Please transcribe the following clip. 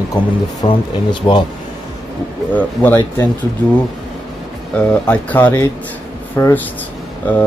Come in the front end as well. What I tend to do, I cut it first.